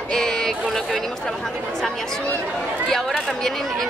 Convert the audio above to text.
Con lo que venimos trabajando con Samia Sud y ahora también en